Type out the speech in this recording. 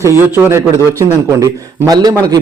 చేయొచ్చు అనేటువంటిది వచ్చింది అనుకోండి, మళ్ళీ మనకి.